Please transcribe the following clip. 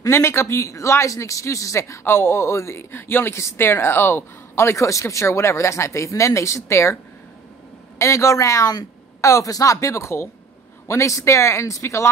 And they make up lies and excuses, say, oh, you only can sit there and, oh, only quote scripture or whatever. That's not faith. And then they sit there and then go around, oh, if it's not biblical, when they sit there and speak a lie.